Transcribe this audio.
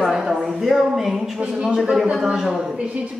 Então, idealmente, você não deveria botar na geladeira. Tem gente